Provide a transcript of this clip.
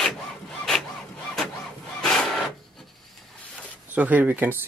So here we can see.